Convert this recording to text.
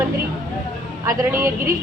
मंत्री आदरणीय गिरीश.